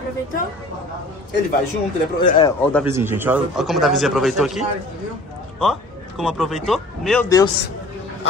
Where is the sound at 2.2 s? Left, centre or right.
Centre.